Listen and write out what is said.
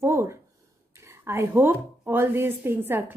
4. I hope all these things are clear.